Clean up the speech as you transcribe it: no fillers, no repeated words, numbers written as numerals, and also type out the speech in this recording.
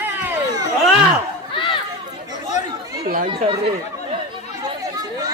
Layar e.